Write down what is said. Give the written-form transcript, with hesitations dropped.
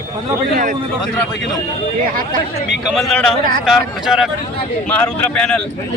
15 पैकी 9. मी कमल दर्डा, स्टार प्रचारक, महारुद्र पॅनल.